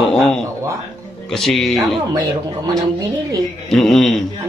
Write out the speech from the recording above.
Oo. Magagawa. Kasi Tama, mayroon ka man ang binili.